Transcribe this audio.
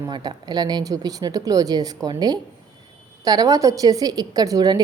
ఇలా నేను చూపించినట్టు క్లోజ్ చేసుకోండి. తర్వాత వచ్చేసి ఇక్కడ చూడండి.